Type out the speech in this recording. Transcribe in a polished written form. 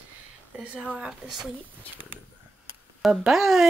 This is how I have to sleep. Bye-bye.